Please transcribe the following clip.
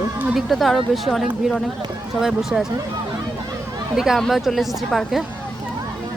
ওদিকটা তো আরও বেশি অনেক ভিড়, অনেক সবাই বসে আছে। এদিকে আমরাও চলে এসেছি পার্কে।